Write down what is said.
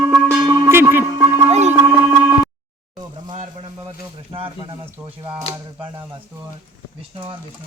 ತಿನ್ ತಿನ್. ಬ್ರಹ್ಮಾರ್ಪಣಂ ಭವತು, ಕೃಷ್ಣಾರ್ಪಣಮಸ್ತು, ಶಿವಾರ್ಪಣಮಸ್ತು, ವಿಷ್ಣು.